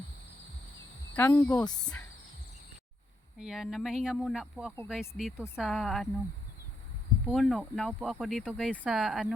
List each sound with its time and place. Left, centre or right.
1.1 s speech: centre
3.4 s speech: centre
7.3 s speech: centre